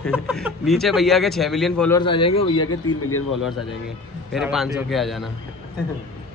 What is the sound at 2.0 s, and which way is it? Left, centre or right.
Speech, centre.